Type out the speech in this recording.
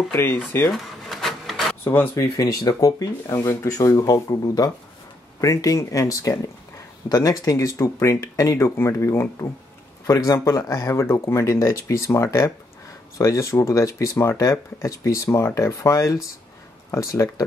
Tray is here. So once we finish the copy, I'm going to show you how to do the printing and scanning. The next thing is to print any document we want to. For example, I have a document in the HP Smart app. So I just go to the HP Smart app, HP Smart app files. I'll select the